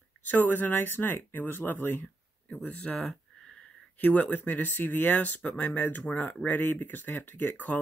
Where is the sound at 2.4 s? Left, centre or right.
Left.